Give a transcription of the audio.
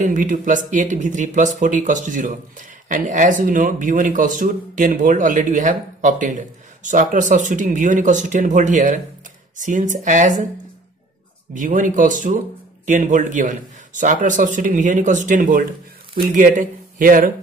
V2 plus 8 V3 plus 40 equals to 0. And as we know, V1 equals to 10 volt already we have obtained. So after substituting V1 equals to 10 volt here, since as V1 equals to 10 volt given, so after substituting V1 equals to 10 volt, we'll get here.